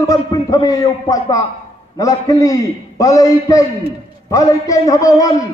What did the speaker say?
Ban pynthame ïa u paidbah. Nga la kylli, balei keiñ, balei keiñ haba wan.